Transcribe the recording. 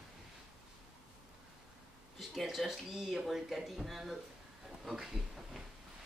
Du skal altså også lige rulle gardinerne ned. Okay.